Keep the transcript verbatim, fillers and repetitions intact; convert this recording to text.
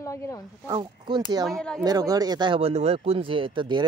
लगेर हुन्छ त? अब कुन चाहिँ अब मेरो घर यता हो भन्नुभयो, कुन चाहिँ त धेरै।